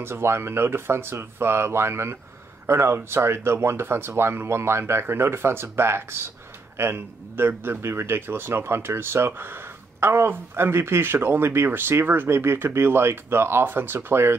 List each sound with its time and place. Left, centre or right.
0.0 s a man's voice: right